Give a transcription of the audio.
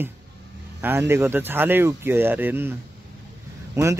हानिदिएको त छालै उक्कियो यार, हेर्नु न। हुन।